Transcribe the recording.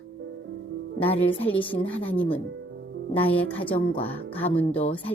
나를 살리신 하나님은 나의 가정과 가문도